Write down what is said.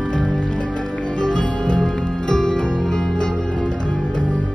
(no speech)